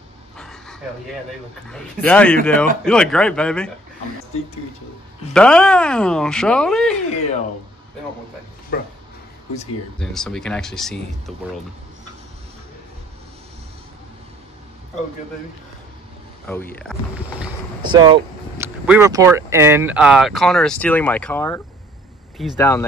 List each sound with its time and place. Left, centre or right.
0.4 s a sound: centre
1.7 s speech: centre
5.3 s speech: centre
8.7 s speech: left
9.9 s speech: centre
16.4 s speech: centre
17.8 s speech: centre
22.6 s speech: centre